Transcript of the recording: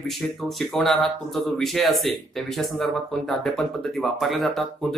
विषय तो शिकवणार आहात, तुमचा जो विषय असेल त्या विषयासंदर्भात कोणत्या अध्यापन पद्धती वापरल्या जातात, कोणतं.